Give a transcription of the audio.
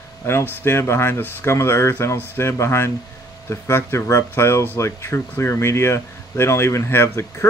I don't stand behind the scum of the earth. I don't stand behind defective reptiles like TruClear Media. They don't even have the